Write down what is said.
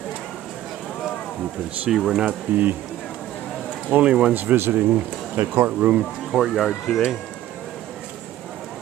You can see we're not the only ones visiting the courtroom courtyard today.